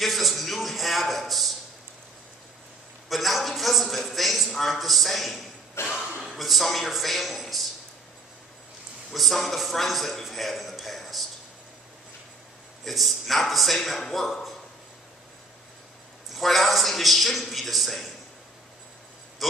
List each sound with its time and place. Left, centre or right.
0.0 s a sound: centre
3.1 s a man's voice: centre
5.8 s throat clearing: left
6.2 s a man's voice: centre
9.1 s a man's voice: centre
12.8 s a man's voice: centre
16.3 s a man's voice: centre